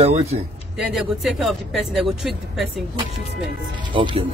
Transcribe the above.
Then wetin? Then they go take care of the person, they go treat the person, good treatment. Okay.